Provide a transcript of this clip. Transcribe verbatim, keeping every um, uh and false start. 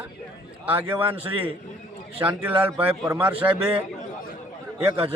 આગેવાન શ્રી શાંતિલાલભાઈ પરમાર સાહેબે એક હજાર.